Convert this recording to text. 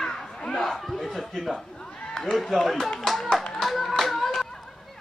Jetzt Kinder. Gut, Claudi.